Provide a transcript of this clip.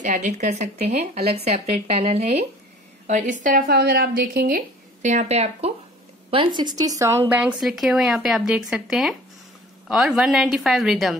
Edit कर सकते हैं, अलग सेपरेट पैनल है ये। और इस तरफ अगर आप देखेंगे तो यहाँ पे आपको 160 सॉन्ग बैंक्स लिखे हुए हैं, यहाँ पे आप देख सकते हैं, और 195 रिदम।